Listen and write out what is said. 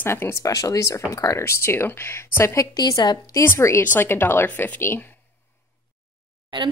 Nothing special. These are from Carter's too. So I picked these up. These were each like $1.50. Item.